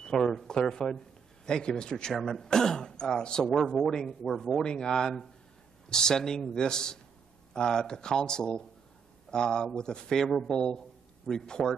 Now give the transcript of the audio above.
Or clarified? Thank you, Mr. Chairman. So we're voting on sending this to council with a favorable report.